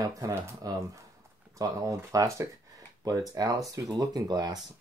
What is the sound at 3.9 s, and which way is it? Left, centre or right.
Speech, right.